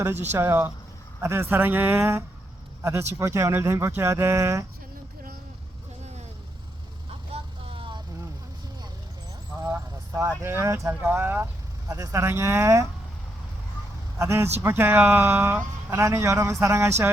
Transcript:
들어주셔요. 아들 사랑해. 아들 축복해. 오늘도 행복해야 돼. 저는 아빠가 당신이 아닌데요. 아, 알았어. 아들 잘 가. 아들 사랑해. 아들 축복해요. 하나님 여러분 사랑하셔요.